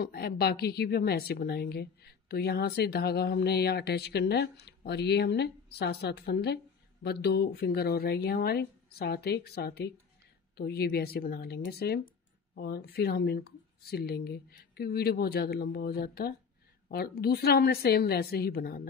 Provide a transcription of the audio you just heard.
बाकी की भी हम ऐसे बनाएंगे। तो यहाँ से धागा हमने यहाँ अटैच करना है और ये हमने 7-7 फंदे, बस 2 फिंगर और रहेगी हमारी, 7 1 7 1, तो ये भी ऐसे बना लेंगे सेम। और फिर हम इनको सिल लेंगे क्योंकि वीडियो बहुत ज़्यादा लंबा हो जाता है। और दूसरा हमने सेम वैसे ही बनाना।